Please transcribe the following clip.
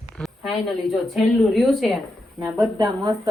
Finally જો છેલ્લું રહ્યું છે ને બધા મસ્ત.